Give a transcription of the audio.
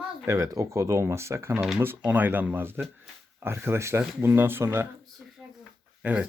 Evet, o kod olmazsa kanalımız onaylanmazdı. Arkadaşlar, bundan sonra Şifre bu. Evet.